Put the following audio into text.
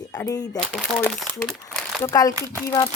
আর এই দেখো ফলস চুল। তো কালকে কী ভাব।